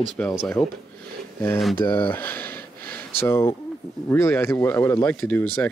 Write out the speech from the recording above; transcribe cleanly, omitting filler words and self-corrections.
Spells, I hope. And so really, I think what I'd like to do is